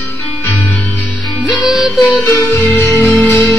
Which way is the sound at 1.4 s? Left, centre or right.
Centre.